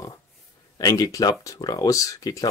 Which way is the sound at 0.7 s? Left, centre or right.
Left.